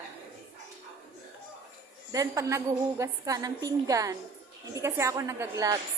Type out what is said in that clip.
Then, pag naguhugas ka ng pinggan, hindi kasi ako nag-gloves.